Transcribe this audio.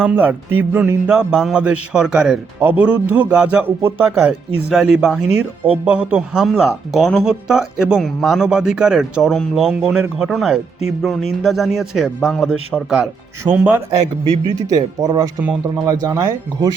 হামলার তীব্র নিন্দা বাংলাদেশ সরকারের। অবরুদ্ধ গাজা উপত্যকায় ইসরায়েলি বাহিনীর অব্যাহত হামলা, গণহত্যা এবং মানবাধিকারের চরম লঙ্ঘনের ঘটনায় তীব্র নিন্দা জানিয়েছে বাংলাদেশ সরকার। সোমবার এক বিবৃতিতে পররাষ্ট্র মন্ত্রণালয় জানায়,